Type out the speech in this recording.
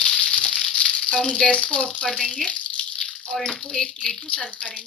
अब हम गैस को ऑफ कर देंगे और इनको एक प्लेट में सर्व करेंगे।